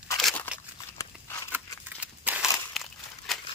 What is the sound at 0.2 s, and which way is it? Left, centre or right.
Crunch, centre.